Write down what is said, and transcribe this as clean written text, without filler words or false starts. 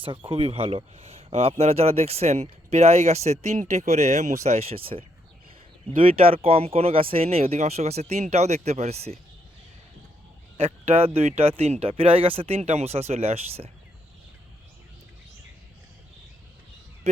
খুবই ভালো। আপনারা যারা দেখছেন, প্রায় গাছে তিনটে করে মুসা এসেছে, দুইটার কম কোনো গাছেই নেই, অধিকাংশ গাছে তিনটাও দেখতে পারছি। একটা, দুইটা, তিনটা, প্রায় গাছে তিনটা মুসা চলে আসছে।